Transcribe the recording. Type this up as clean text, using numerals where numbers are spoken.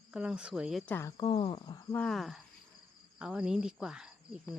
กำลังสวยยะจ๋าก็ว่า เอาอันนี้ดีกว่าอีกหนึ่ง